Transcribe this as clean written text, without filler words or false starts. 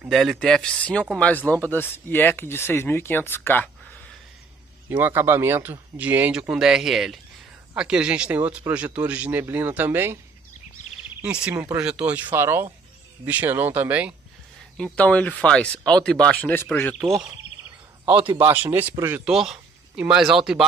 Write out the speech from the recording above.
DLTF5 mais lâmpadas IEC de 6500K e um acabamento de End com DRL. Aqui a gente tem outros projetores de neblina também. Em cima um projetor de farol, bixenon também. Então ele faz alto e baixo nesse projetor, alto e baixo nesse projetor e mais alto e baixo.